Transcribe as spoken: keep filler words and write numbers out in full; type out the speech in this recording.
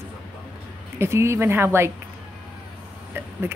If you even have like, like